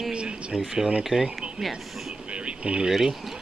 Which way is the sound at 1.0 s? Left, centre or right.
Centre.